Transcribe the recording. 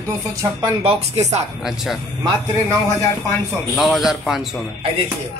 256 box के साथ। अच्छा। मात्र 9,500 में। 9,500 में। देखिए।